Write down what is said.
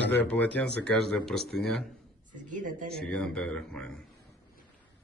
Каждое полотенце, каждая простыня Сергей Наталья. Сергея Наталья Рахманина.